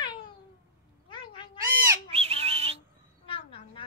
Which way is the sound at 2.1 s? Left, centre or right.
Right.